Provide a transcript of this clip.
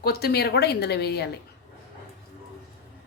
కొత్తిమీర కూడా ఇందులో వేయాలి.